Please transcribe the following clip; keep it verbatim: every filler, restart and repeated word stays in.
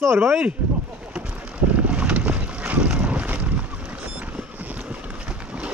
Snarveier.